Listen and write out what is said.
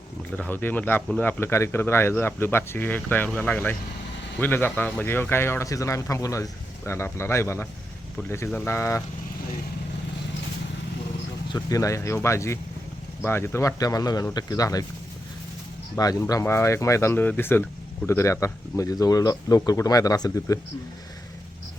म्हटलं राहू दे, म्हटलं आपण आपलं कार्य करत राहायचं. आपले बादशी एक तयार व्हायला लागलाय, होईलच आता. म्हणजे काय एवढा सीझन आम्ही थांबवला आणि आपला रायबाला पुढल्या सीझनला सुट्टी नाही. ह्यो बाजी बाजी तर वाटते आम्हाला 99% झाला. एक बाजी ब्रह्मा एक मैदान दिसेल कुठेतरी आता, म्हणजे जवळ लवकर कुठं मैदान असेल तिथं.